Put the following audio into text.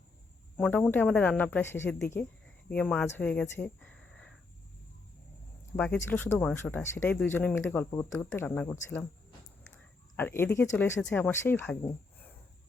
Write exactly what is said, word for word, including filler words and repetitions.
মোটামুটি আমাদের রান্না প্রায় শেষের দিকে, এদিকে মাছ হয়ে গেছে, বাকি ছিল শুধু মাংসটা, সেটাই দুইজনে মিলে গল্প করতে করতে রান্না করছিলাম। আর এদিকে চলে এসেছে আমার সেই ভাগ্নি।